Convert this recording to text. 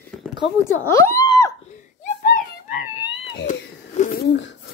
가보자. 아! 야, 빨리, 빨리!